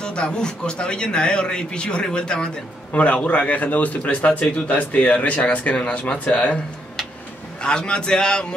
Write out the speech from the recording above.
Eta buf, kosta egiten da, horri pixu horri buelta ematen. Hombre, agurrak, jende guzti prestatzea ditu eta ez di errexak azkenen asmatzea, eh? Asmatzea.